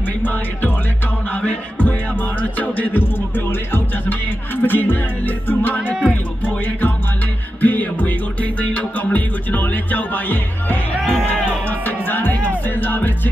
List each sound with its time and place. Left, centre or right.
0.2 s music: left
11.0 s music: centre
11.4 s music: left